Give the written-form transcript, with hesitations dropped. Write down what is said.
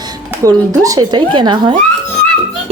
গরুর দুধ সেটাই কেনা হয়।